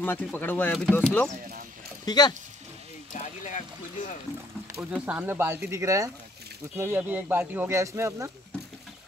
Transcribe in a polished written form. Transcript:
मछली पकड़ा हुआ है अभी दोस्त लोग, ठीक है। वो जो सामने बाल्टी दिख रहा है उसमें भी अभी एक बाल्टी हो गया इसमें अपना।